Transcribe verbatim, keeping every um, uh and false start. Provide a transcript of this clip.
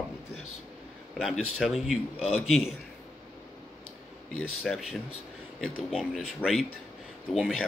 With this. But I'm just telling you, again, the exceptions. If the woman is raped, the woman has